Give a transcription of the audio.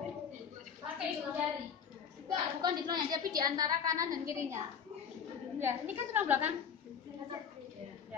Pakai ibu jari. Enggak, bukan di tulangnya, tapi di antara kanan dan kirinya. Ya, ini kan tulang belakang. Ya.